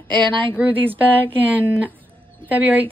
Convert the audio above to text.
And I grew these back in February.